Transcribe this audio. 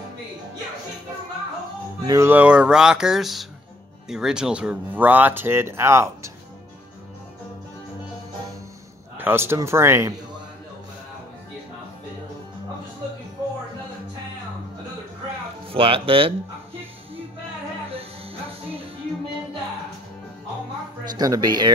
New lower rockers. The originals were rotted out. Custom frame. Flatbed. It's going to be